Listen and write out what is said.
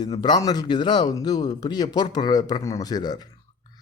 இந்த பிராமணர்களுக்கு எதிராக வந்து ஒரு பெரிய போர் பிரகடனம் செய்கிறார்.